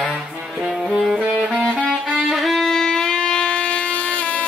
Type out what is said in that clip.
(no speech)